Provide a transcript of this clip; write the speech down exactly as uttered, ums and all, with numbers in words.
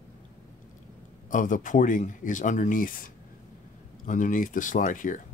of the porting is underneath, underneath the slide here.